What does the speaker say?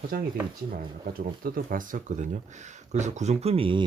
포장이 되어 있지만 아까 조금 뜯어 봤었거든요. 그래서 구성품이